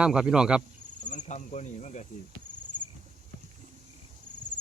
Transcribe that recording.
ามครับพี่น้องครับ มันทำกว่านี้มันก็สิ